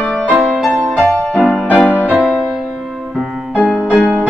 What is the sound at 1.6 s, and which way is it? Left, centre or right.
Music, centre.